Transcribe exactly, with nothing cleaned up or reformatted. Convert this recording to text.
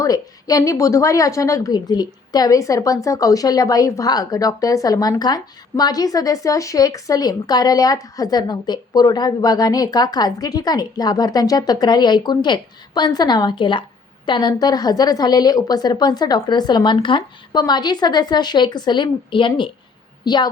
नवरे यांनी बुधवारी अचानक भेट दिली. त्यावेळी सरपंच कौशल्याबाई वाघ, डॉक्टर सलमान खान, माजी सदस्य शेख सलीम कार्यालयात हजर नव्हते. पुरवठा विभागाने एका खाजगी ठिकाणी लाभार्थ्यांच्या तक्रारी ऐकून घेत पंचनामा केला. त्यानंतर हजर झालेले उपसरपंच डॉक्टर सलमान खान व माजी सदस्य शेख सलीम यांनी या.